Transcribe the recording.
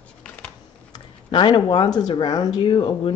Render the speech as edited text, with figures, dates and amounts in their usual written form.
Nine of Wands is around you, a wounded.